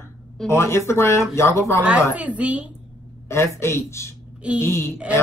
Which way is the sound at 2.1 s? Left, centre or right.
Right.